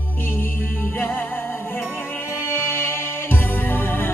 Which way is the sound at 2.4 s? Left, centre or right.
Left.